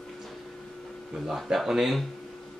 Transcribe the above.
We'll lock that one in.